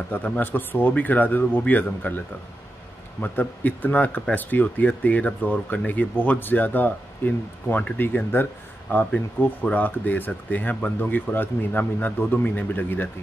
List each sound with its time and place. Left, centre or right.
0.1 s speech: left